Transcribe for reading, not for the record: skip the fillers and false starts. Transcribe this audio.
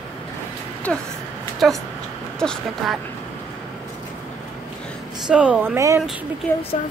Just forget that. So, a man should be given.